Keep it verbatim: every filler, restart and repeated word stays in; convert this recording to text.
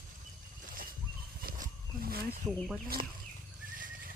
ต้นไม้สูงไปแล้ว